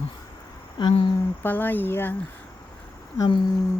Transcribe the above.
Ang palaya. Ang.